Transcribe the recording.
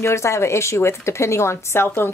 Notice I have an issue with, depending on cell phone